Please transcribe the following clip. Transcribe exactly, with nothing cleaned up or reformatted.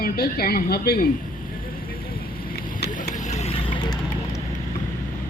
అంటే చాలా హ్యాపీగా ఉంది.